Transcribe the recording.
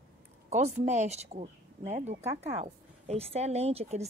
Cosmético, né, do cacau. É excelente aqueles.